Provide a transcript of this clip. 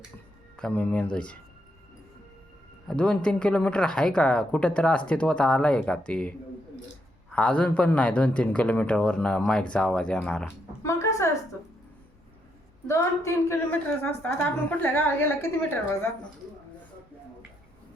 कमी मेंदूचे. 2-3 किलोमीटर आहे का कुठं तर अस्तित्वात आला आहे का ते? अजून पण नाही 2-3 किलोमीटरवरनं माईकचा आवाज येणार. मग कसं असतो? 2-3 किलोमीटरच असतो. आता आपण कुठल्या गावाला गेला किती मीटरवर जातो?